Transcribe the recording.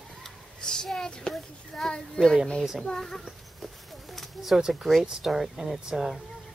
Really amazing. So it's a great start, and it's a